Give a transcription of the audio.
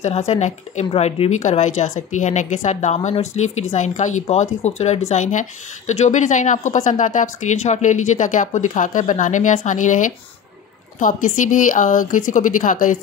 तरह से नेक एम्ब्रॉयडरी भी करवाई जा सकती है। नेक के साथ दामन और स्लीव की डिज़ाइन का ये बहुत ही खूबसूरत डिज़ाइन है। तो जो भी डिज़ाइन आपको पसंद आता है आप स्क्रीनशॉट ले लीजिए ताकि आपको दिखाकर बनाने में आसानी रहे। तो आप किसी को भी दिखाकर इस